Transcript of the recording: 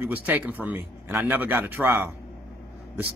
Was taken from me, and I never got a trial. The